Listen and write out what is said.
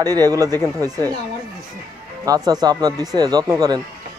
বাড়ির এগুলো যেখান হয়েছে। আচ্ছা আচ্ছা, আপনার দিছে, যত্ন করেন।